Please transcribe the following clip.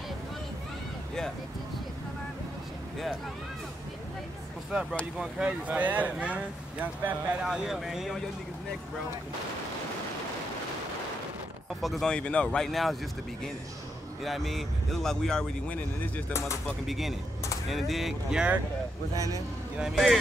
Yeah. Yeah. What's up, bro? You going crazy? Stay at it, man. Young Fat Fat out here, man. He on your niggas' neck, bro. Motherfuckers don't even know. Right now is just the beginning. You know what I mean? It look like we already winning, and it's just the motherfucking beginning. And the dig, Yerk, what's happening? You know what I mean?